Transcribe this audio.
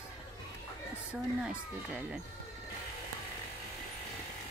It's so nice the jalan.